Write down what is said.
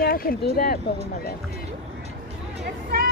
I can do that, but with my left.